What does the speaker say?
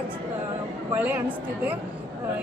ಒಳ್ಳೆ ಅನಿಸ್ತಿದೆ.